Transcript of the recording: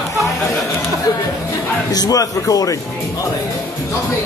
This is worth recording.